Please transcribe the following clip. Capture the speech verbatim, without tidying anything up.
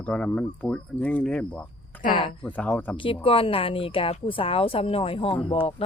ตอนนั้นมันผู้ยิงนี่บอก ค่ะ ผู้สาวทำ คลิปก่อนหน้านี้ก็ผู้สาวซ้ำน้อยห้องบอกเนาะ